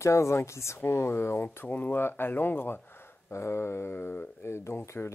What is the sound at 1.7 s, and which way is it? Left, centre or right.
Speech, left.